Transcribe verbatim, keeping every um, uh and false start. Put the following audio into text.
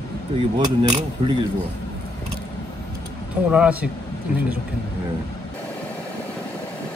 또 이게 뭐가 좋냐면 돌리기도 좋아. 통을 하나씩 있는 게 좋겠네. 예.